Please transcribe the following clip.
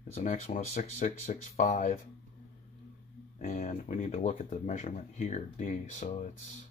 is the next one of 6665, and we need to look at the measurement here, D, so it's